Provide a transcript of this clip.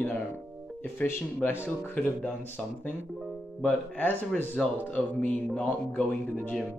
efficient, but I still could have done something. But as a result of me not going to the gym,